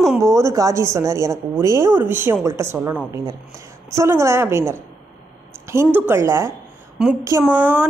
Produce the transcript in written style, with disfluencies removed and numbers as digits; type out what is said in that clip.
போது காஜி சொன்னார், எனக்கு ஒரே ஒரு விஷயம் உங்கள்கிட்ட சொல்லணும் அப்படின்னார். சொல்லுங்களேன் அப்படின்னார். ஹிந்துக்களில் முக்கியமான